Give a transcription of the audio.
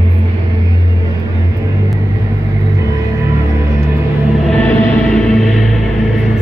(no speech)